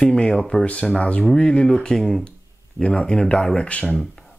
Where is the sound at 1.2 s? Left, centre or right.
Centre.